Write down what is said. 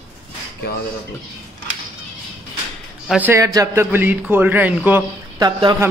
क्या? अच्छा यार, जब तक वलीद खोल रहा है इनको तब तक हम।